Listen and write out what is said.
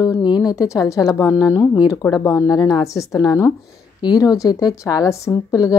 నేనైతే చాలా చాలా బాగున్నాను, మీరు కూడా బాగున్నారని ఆశిస్తున్నాను. ఈరోజైతే చాలా సింపుల్గా